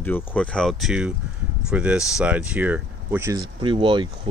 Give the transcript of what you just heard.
Do a quick how-to for this side here, which is pretty well